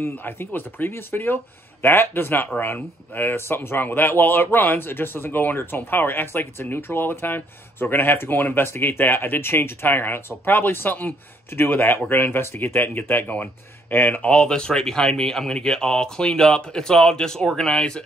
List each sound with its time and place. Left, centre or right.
0.2 s speech: left
14.3 s speech: centre